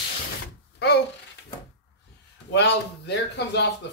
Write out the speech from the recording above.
Oh, well, there comes off the